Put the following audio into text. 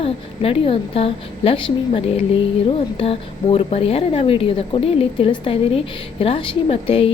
ನಡೆಯುವಂಥ ಲಕ್ಷ್ಮಿ ಮನೆಯಲ್ಲಿ ಇರುವಂಥ ಮೂರು ಪರಿಹಾರನ ವಿಡಿಯೋದ ಕೊನೆಯಲ್ಲಿ ತಿಳಿಸ್ತಾ ಇದ್ದೀನಿ. ರಾಶಿ ಮತ್ತು.